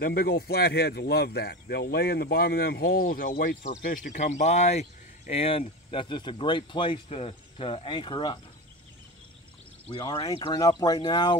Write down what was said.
Them big old flatheads love that. They'll lay in the bottom of them holes. They'll wait for fish to come by, and that's just a great place to anchor up. We are anchoring up right now.